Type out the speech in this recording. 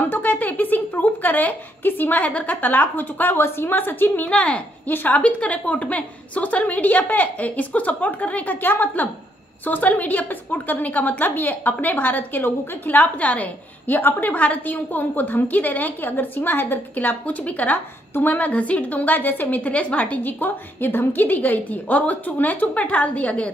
हम तो कहते हैं एपी सिंह प्रूव करे कि सीमा हैदर का तलाक हो चुका है, वो सीमा सचिन मीना है, ये साबित करे कोर्ट में। सोशल मीडिया पे इसको सपोर्ट करने का क्या मतलब? सोशल मीडिया पे सपोर्ट करने का मतलब ये अपने भारत के लोगों के खिलाफ जा रहे हैं, ये अपने भारतीयों को उनको धमकी दे रहे हैं कि अगर सीमा हैदर के खिलाफ कुछ भी करा तुम्हें मैं घसीट दूंगा, जैसे मिथिलेश भाटी जी को ये धमकी दी गई थी और वो उन्हें चुप बैठा दिया गया।